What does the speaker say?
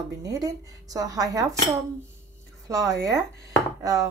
I'll be needing. So I have some flour here.